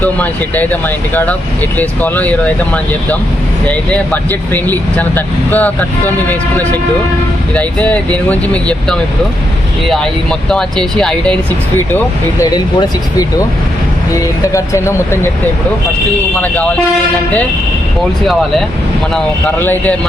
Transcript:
మన షెడ్ అయితే మన ఇంటికాడ ఎట్లా వేసుకోవాలో ఈరోజు అయితే మనం చెప్దాం. ఇదైతే బడ్జెట్ ఫ్రెండ్లీ, చాలా తక్కువ ఖర్చుతో మేము వేసుకున్న షెడ్ ఇదైతే. దీని గురించి మీకు చెప్తాం ఇప్పుడు. ఇది మొత్తం వచ్చేసి హైట్ అయితే 6 ఫీటు, ఇట్లా ఎడల్పు కూడా 6 ఫీటు. ఇది ఎంత ఖర్చు అయిందో మొత్తం చెప్తా ఇప్పుడు. ఫస్ట్ మనకు కావాల్సింది ఏంటంటే పోల్స్ కావాలి. మనం కర్రలు అయితే.